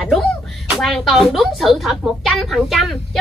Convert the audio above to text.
Đúng, hoàn toàn đúng sự thật 100%. Chứ.